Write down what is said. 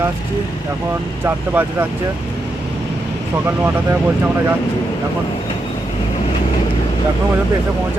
আসছি, এখন 4টে বাজে যাচ্ছে, সকাল 9টা থেকে বলছে আমরা যাচ্ছি, এখন পর্যন্ত এসে পৌঁছে।